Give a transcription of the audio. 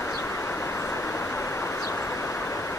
(no speech)